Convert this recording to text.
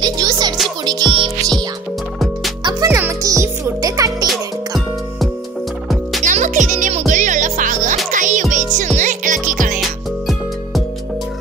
Juice അടിച്ച് കുടിക്കുകയും ചെയ്യാം. അപ്പൊ നമുക്ക് ഈ ഫ്രൂട്ട് കട്ട് ചെയ്തെടുക്കാം. നമുക്കിതിന്റെ മുകളിലുള്ള ഭാഗം കൈ ഉപയോഗിച്ച് ഒന്ന് ഇളക്കി കളയാം.